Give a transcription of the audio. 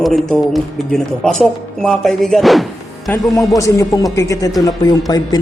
Panoorin tong video na to. Pasok mga kaibigan! Ayan po mga boss, inyo pong makikita ito na po yung 5 pin.